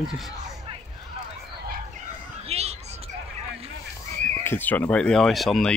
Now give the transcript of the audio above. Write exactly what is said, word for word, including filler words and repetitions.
Kids trying to break the ice on the